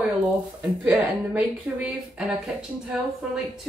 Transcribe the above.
Oil off and put it in the microwave in a kitchen towel for like 2